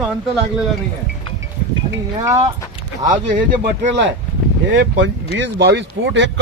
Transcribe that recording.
अंत लागलेला नाही आहे. आणि हे जे मटेरियल आहे, हे 20-22 फूट हे.